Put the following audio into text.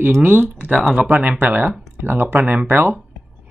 Ini kita anggaplah nempel ya. Kita anggaplah nempel.